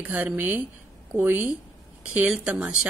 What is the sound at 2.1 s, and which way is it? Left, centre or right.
Speech, centre.